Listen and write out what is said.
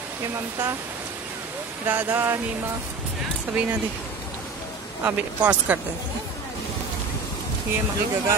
ये ममता, राधा, नीमा, सबीना दी। अभी पॉज करते हैं। ये हमारी गगा।